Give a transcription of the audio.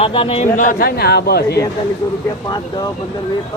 દાદાને એમ ના થાય ને. હા, બસ એમ. 4200 રૂપિયા, 5, 10, 15, 20.